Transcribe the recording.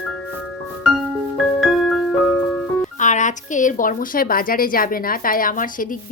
আর আজকের বর্মশাই বাজারে যাবে না, তাই আমার সেদিক।